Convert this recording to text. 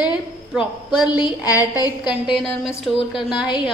Properly airtight container में store करना है। या।